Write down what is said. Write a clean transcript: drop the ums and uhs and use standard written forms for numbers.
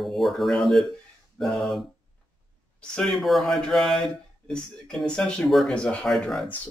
We'll work around it. Sodium borohydride can essentially work as a hydride.